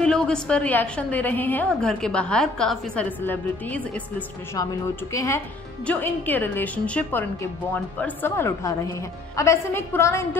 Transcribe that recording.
लोग इस पर रिएक्शन दे रहे हैं और घर के बाहर काफी सारे सेलिब्रिटीज इस लिस्ट में शामिल हो चुके हैं जो इनके रिलेशनशिप और इनके बॉन्ड पर सवाल उठा रहे हैं। अब ऐसे में एक पुराना।